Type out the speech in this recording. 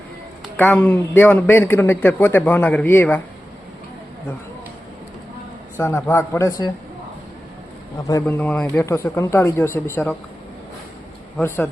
કામ દેવાનું બેન કર્યું ને અત્યારે પોતે ભાવનગર વી આવ્યા. જો, સાના ભાગ પડે છે. આ ભાઈબંધ અમારો અહીં બેઠો છે, કંટાળી ગયો છે બિચારો. વરસાદ.